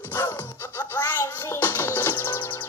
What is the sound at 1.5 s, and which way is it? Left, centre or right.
Music, left.